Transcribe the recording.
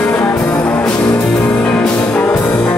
(no speech)